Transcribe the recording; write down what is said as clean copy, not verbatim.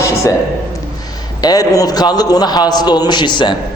İse, eğer unutkanlık ona hasıl olmuş ise.